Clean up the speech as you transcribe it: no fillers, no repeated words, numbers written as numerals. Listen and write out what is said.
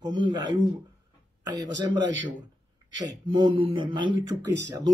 Comunque 'a Juve aveva sempre ragione. Cioè, mo nun è manco cchiù che sia.